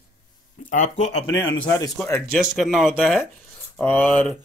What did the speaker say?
आपको अपने अनुसार इसको एडजस्ट करना होता है। और